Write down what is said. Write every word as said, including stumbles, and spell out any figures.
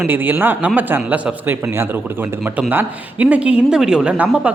வேண்டியது எல்லாம் நம்ம சேனலை சப்ஸ்கிரைப் பண்ணி ஆதரவு கொடுக்க வேண்டியது மட்டும்தான். இன்னைக்கு இந்த வீடியோவில் நம்ம பார்க்க.